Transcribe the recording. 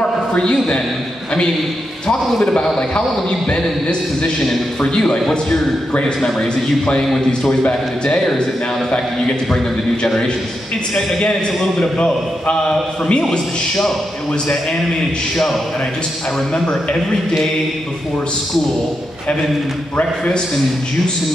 Mark, for you then, I mean, talk a little bit about like how long have you been in this position, and for you, like, what's your greatest memory? Is it you playing with these toys back in the day, or is it now the fact that you get to bring them to new generations? It's, again, it's a little bit of both. For me, it was the show. It was that animated show, and I remember every day before school having breakfast and juice and